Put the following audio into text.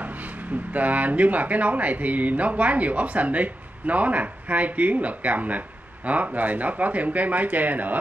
Nhưng mà cái nón này thì nó quá nhiều option đi. Nó nè, hai kiến lật cầm nè. Đó, rồi nó có thêm cái mái che nữa.